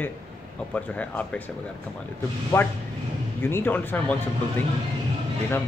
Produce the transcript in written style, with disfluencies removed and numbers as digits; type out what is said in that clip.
ऊपर जो है आप पैसे वगैरह कमा लेते हो। But you need to understand one simple thing, बिना।